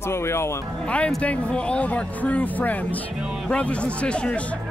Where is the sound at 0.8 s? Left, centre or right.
Centre.